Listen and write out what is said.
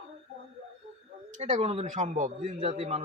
এটা কোনোদিন সম্ভব? জিন জাতি মানুষ।